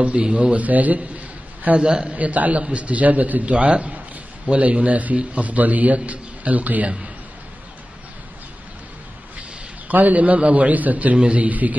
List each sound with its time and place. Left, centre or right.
0.0 s a man's voice: right
9.8 s a man's voice: right